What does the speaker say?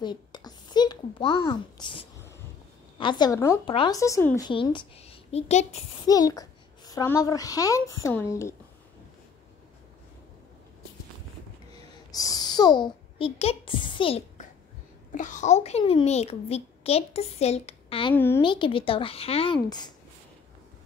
With silkworms. As there were no processing machines, we get silk from our hands only. So we get silk, but how can we make? We get the silk and make it with our hands.